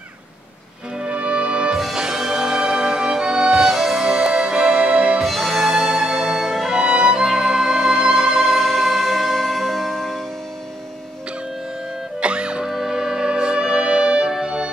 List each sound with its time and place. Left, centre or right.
0.9 s music: right
2.0 s music: centre
5.2 s music: centre
6.7 s music: centre
12.2 s music: right
12.6 s music: centre